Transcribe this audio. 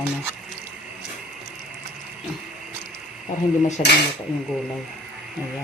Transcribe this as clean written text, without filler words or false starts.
Ano, para hindi masyadong luto yung gulay. Ayan.